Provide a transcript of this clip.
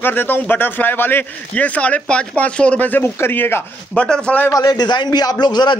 कर देता हूँ बटरफ्लाई वाले, ये 550-500 रुपए से बुक करिएगा। बटरफ्लाई वाले डिजाइन भी आप लोग जरा।